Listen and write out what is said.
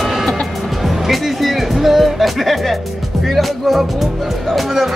Kasi si... Pinakagwapo. Ako mo.